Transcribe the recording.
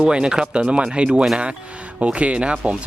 ด้วยนะครับ เติมน้ำมันให้ด้วยนะฮะโอเคนะครับผม